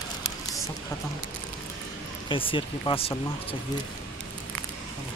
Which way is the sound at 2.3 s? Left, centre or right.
Centre.